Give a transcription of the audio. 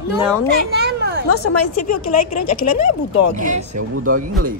Não, né? Né, mãe? Nossa, mas você viu aquilo é grande. Aquilo não é bulldog. Não, esse é o bulldog inglês.